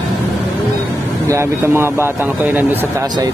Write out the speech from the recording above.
Gamit ng mga batang to ay nandun sa taas ay.